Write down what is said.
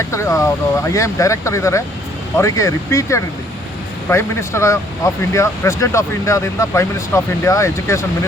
ಅವರು IIM director ಇದ್ದಾರೆ. ಅವರಿಗೆ repeatedly Prime Minister of India, President of ಇಂಡಿಯಾದಿಂದ Prime Minister of India, Education Minister.